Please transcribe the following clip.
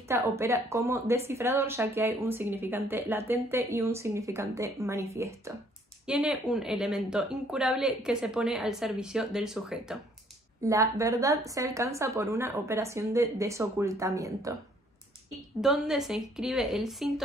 Esta opera como descifrador, ya que hay un significante latente y un significante manifiesto. Tiene un elemento incurable que se pone al servicio del sujeto. La verdad se alcanza por una operación de desocultamiento. ¿Dónde se inscribe el síntoma?